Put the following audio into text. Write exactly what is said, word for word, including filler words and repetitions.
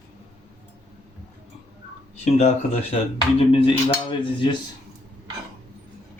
Şimdi arkadaşlar, dilimizi ilave edeceğiz.